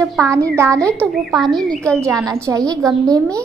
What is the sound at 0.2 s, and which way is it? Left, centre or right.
Speech, centre.